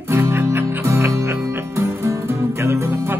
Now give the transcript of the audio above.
Gather round the pot.